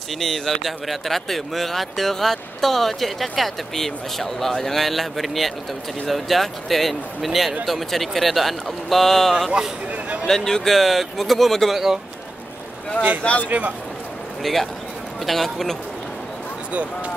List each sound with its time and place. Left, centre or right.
0.2 s speech: centre
9.5 s a sound: right
10.2 s speech: centre
11.7 s speech: centre
13.2 s speech: left
13.5 s a man's voice: right
14.4 s a man's voice: centre